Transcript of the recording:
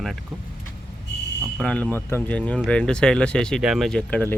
అన్నట్టుకు. అప్రాన్లు మొత్తం జెన్యున్, రెండు సైడ్లో చేసి డ్యామేజ్ ఎక్కడ లేదు.